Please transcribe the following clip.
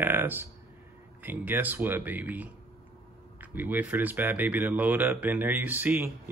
Guys, and guess what, baby? We wait for this bad baby to load up, and there you see.